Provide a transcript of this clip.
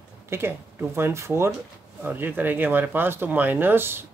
ठीक है, 2.4 और ये करेंगे हमारे पास तो माइनस।